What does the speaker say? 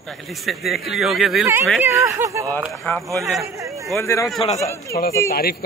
पहले से देख लिए होगे रील्स में। और हाँ, बोल दे रहा हूँ, थोड़ा सा तारीफ।